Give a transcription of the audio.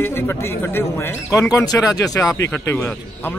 इकट्ठे हुए हैं। कौन कौन से राज्य से आप इकट्ठे हुए आज? हम।